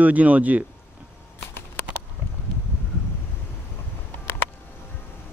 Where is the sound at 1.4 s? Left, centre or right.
Left.